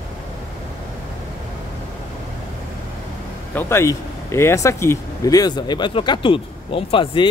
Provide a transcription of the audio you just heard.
Então tá aí, é essa aqui, beleza? Aí vai trocar tudo. Vamos fazer.